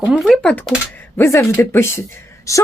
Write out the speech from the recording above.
Такому випадку ви завжди пишете, що.